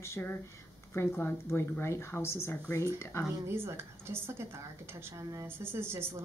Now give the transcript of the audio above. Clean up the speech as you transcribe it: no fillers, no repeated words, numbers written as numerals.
Frank Lloyd Wright houses are great. I mean, these look, just look at the architecture on this. This is just a little.